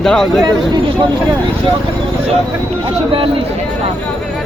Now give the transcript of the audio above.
দাঁড়াও, 142।